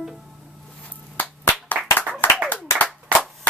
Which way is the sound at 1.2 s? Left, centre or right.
Left.